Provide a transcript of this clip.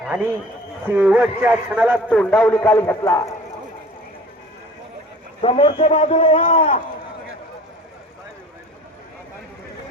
आणि शेवटच्या क्षणाला तोंडावर निकाल घेतला. समोरच्या बाजूला व्हा.